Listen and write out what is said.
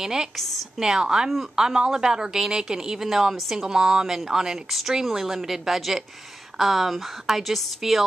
Organics. Now, I'm all about organic, and even though I'm a single mom and on an extremely limited budget, I just feel